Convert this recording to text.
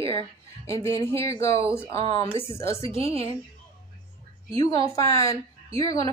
And then here goes, This Is Us Again. You're gonna